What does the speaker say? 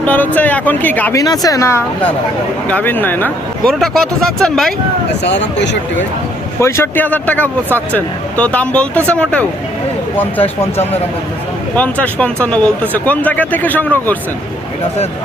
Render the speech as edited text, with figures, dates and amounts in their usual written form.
আপনার হচ্ছে এখন কি গাভিন আছে না? না না। গাভিন নাই না। গরুটা কত চাচ্ছেন ভাই? দাম 65 ভাই। 65,000 টাকা চাচ্ছেন। তো দাম বলতেছে মোটেও? 50-55 এরকম বলতেছে। 50-55 বলতেছে। কোন জায়গা থেকে সংগ্রহ করছেন? এটা আছে।